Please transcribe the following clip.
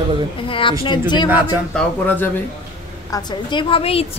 হ্যাঁ, আপনার যেভাবে চান তাও করা যাবে। আচ্ছা, যেভাবে ইচ্ছা।